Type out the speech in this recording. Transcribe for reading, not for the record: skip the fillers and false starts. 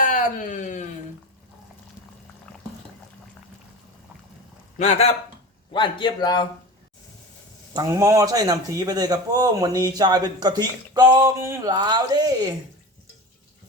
น มาครับว่านเจี๊ยบเรา ตั้งหม้อใช้น้ำถีไปเลยครับผมวันนี้ชายเป็นกะทิกล่องลาวดิ